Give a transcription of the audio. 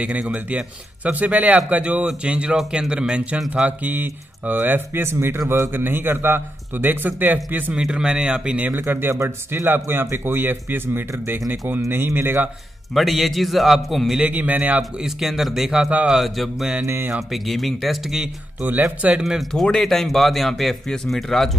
देखने को मिलती है। सबसे पहले आपका जो चेंज लॉग के अंदर मेंशन था कि FPS metre work नहीं करता, तो देख सकते हैं FPS metre मैंने यहाँ पे इनेबल कर दिया, बट स्टिल आपको यहाँ पे कोई FPS metre देखने को नहीं मिलेगा। बट ये चीज़ आपको मिलेगी, मैंने आपको इसके अंदर देखा था जब मैंने यहाँ पे गेमिंग टेस्ट की तो लेफ्ट साइड में थोड़े टाइम बाद यहाँ पे FPS metre आ चुका।